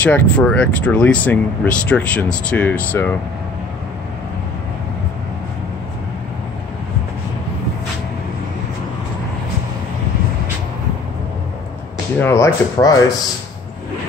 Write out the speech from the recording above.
Check for extra leasing restrictions too, so. You know, I like the price.